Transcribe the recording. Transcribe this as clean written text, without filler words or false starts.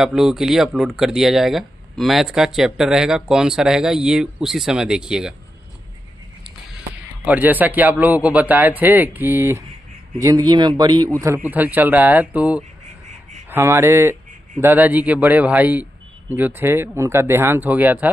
आप लोगों के लिए अपलोड कर दिया जाएगा। मैथ का चैप्टर रहेगा, कौन सा रहेगा ये उसी समय देखिएगा। और जैसा कि आप लोगों को बताए थे कि ज़िंदगी में बड़ी उथल पुथल चल रहा है, तो हमारे दादाजी के बड़े भाई जो थे उनका देहांत हो गया था।